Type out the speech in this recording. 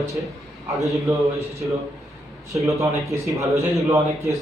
হচ্ছে। আগে যেগুলো এসেছিলো সেগুলো তো অনেক কেসই ভালো হয়েছে, যেগুলো অনেক কেস।